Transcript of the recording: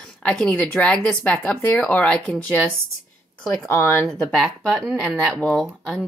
I can either drag this back up there or I can just click on the back button and that will undo.